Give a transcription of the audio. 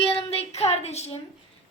Yanımdaki kardeşim.